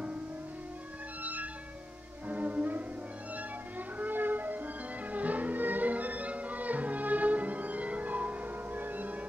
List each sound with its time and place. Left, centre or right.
1.2 s music: right
4.0 s music: right